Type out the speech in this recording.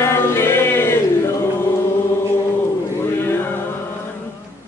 Alleluia.